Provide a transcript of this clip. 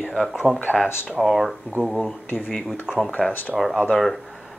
Chromecast or Google TV with Chromecast or other.